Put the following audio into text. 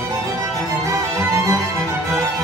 (no speech)